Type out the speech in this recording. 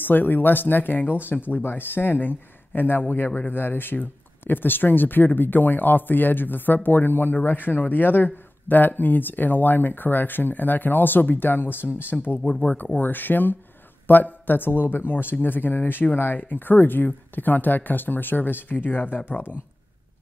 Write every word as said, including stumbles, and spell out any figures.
Slightly less neck angle simply by sanding, and that will get rid of that issue. If the strings appear to be going off the edge of the fretboard in one direction or the other, that needs an alignment correction, and that can also be done with some simple woodwork or a shim, but that's a little bit more significant an issue, and I encourage you to contact customer service if you do have that problem.